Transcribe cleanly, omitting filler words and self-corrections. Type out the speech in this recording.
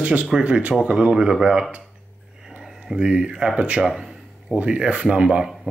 Let's just quickly talk a little bit about the aperture or the F number.